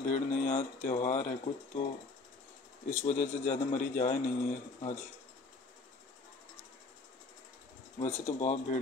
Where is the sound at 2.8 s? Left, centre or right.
Left.